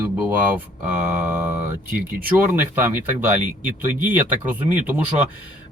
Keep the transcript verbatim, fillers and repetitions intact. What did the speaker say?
Вбивав е, тільки чорних там і так далі. І тоді, я так розумію, тому що.